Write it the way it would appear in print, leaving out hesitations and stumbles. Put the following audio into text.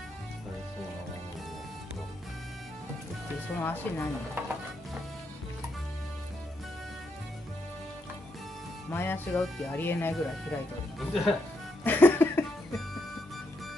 使えそうなものを。その足何？前足が打ってありえないぐらい開いております。